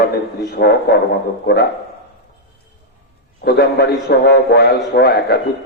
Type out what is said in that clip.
নেত্রী সহ কর্মাধ্যক্ষরা, খোদামবাড়ি সহ বয়াল সহ একাধিক।